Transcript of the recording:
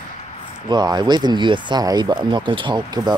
Well, I live in USA, but I'm not going to talk about